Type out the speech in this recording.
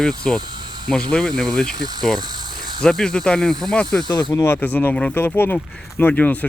900. Можливий невеличкий торг. За більш детальною інформацією телефонувати за номером телефону 096.